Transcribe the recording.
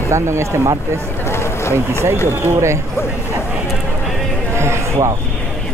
Estando en este martes 26 de octubre. Wow.